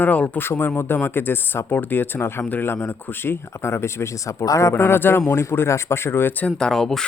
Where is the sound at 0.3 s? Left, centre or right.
Left.